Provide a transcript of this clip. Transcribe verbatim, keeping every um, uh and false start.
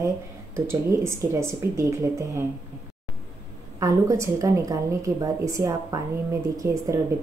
है। तो चलिए इसकी रेसिपी देख लेते हैं। आलू का छिलका निकालने के बाद इसे आप पानी में देखिए इस तरह डिप।